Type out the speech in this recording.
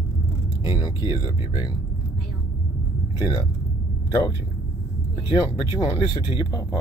Ain't no kids up here, baby. I know. See that? Told you. But you won't listen to your papa.